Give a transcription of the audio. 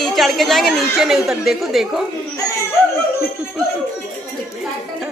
चढ़ के जाएंगे, नीचे नहीं उतर। देखो देखो।